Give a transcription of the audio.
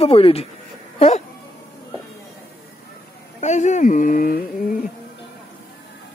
पहिले।